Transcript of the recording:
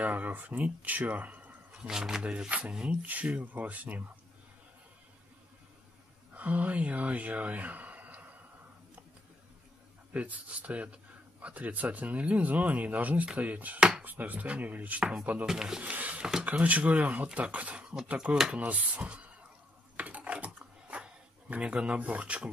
Ничего нам не дается, ничего с ним. Ой-ой-ой. Опять стоят отрицательные линзы, но они должны стоять. Фокусное расстояние увеличить и тому подобное. Короче говоря, вот так вот. Вот такой вот у нас мега наборчик.